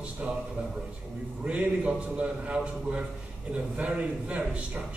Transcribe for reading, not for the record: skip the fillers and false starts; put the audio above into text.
To start collaborating. We've really got to learn how to work in a very, very structured